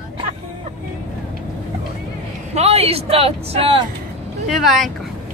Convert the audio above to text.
Haistat sä? Hyvä Enkka.